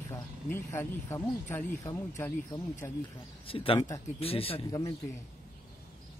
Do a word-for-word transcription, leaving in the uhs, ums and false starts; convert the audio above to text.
Lija, lija, mucha lija, mucha lija, mucha lija. Sí, hasta que quedó sí, sí. prácticamente.